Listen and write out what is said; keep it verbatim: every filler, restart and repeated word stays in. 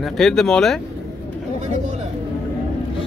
Qayerda moli?